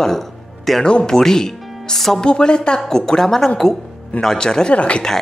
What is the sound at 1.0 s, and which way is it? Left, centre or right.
Speech, centre.